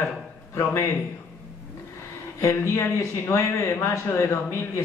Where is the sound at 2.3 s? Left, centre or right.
Left.